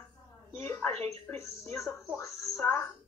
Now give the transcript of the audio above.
E a gente precisa forçar.